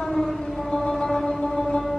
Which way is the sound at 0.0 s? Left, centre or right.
Centre.